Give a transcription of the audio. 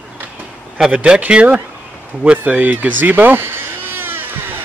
Have a deck here with a gazebo.